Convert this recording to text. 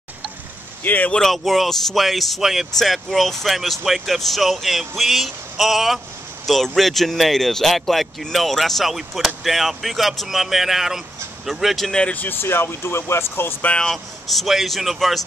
Yeah, what up, world? Sway, Sway and Tech, world famous wake up show, and we are the Originators. Act like you know. That's how we put it down. Big up to my man Adam. The Originators, you see how we do it, West Coast bound. Sway's Universe.